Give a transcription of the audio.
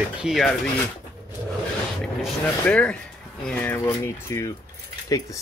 The key out of the ignition up there, and we'll need to take the